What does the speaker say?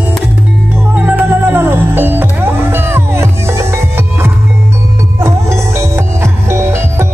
Oh, lo.